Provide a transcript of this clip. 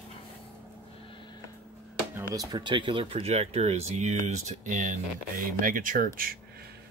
Now this particular projector is used in a megachurch.